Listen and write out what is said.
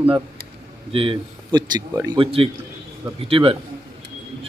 ওনার যে পৈতৃক বাড়ি, পৈতৃক বা ভিটে বাড়ি।